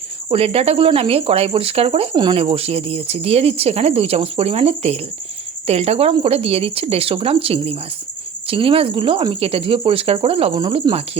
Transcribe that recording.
ওলের ডাঁটাগুলো নামিয়ে কড়াই পরিষ্কার করে উনুনে বসিয়ে দিয়েছি। দিয়ে দিচ্ছি এখানে 2 চামচ পরিমাণে তেল। তেলটা গরম করে দিয়ে দিচ্ছি 150 গ্রাম চিংড়ি মাছ। চিংড়ি মাছগুলো আমি কেটে ধুয়ে পরিষ্কার করে লবণ হলুদ মাখিয়ে।